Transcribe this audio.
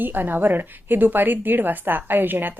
E अनावरण हे दुपारी 1:30 वाजता आयोजिण्यात.